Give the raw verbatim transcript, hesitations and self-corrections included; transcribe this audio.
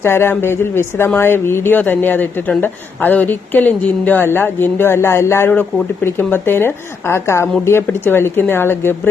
Instagram പേജിൽ വിശദമായ video തന്നെ അത് ഇട്ടിട്ടുണ്ട്. അതൊരിക്കലും ജിൻഡോ അല്ല, ജിൻഡോ അല്ല. എല്ലാവരും കൂടെ കൂട്ടിപ്പിടിക്കുമ്പോഴത്തേന് ആ മുടിയെ പിടിച്ച് വലിക്കുന്ന ആൾ ഗബ്രി.